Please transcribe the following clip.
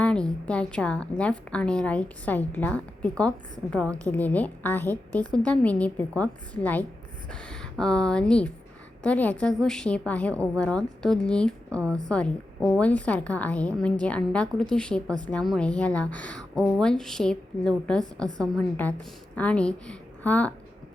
आणि त्याच्या लेफ्ट आणि राईट साईडला पिकॉक्स ड्रॉ केलेले आहेत, ते सुद्धा mini peacocks like leaf. तर याचा जो शेप आहे ओव्हरऑल तो लीफ, सॉरी, ओव्हलसारखा आहे, म्हणजे अंडाकृती शेप असल्यामुळे ह्याला oval shape lotus असं म्हणतात. आणि हा.